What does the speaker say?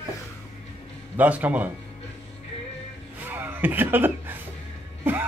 Da ist Kamera.